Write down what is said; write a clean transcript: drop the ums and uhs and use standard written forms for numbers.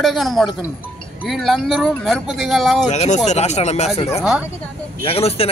కనబడుతుంది. వీళ్ళందరూ మెరుపు దిగలా జగన్ వస్తే రాష్ట్రాన్ని అమ్మేస్తాడు. జగన్ వస్తే.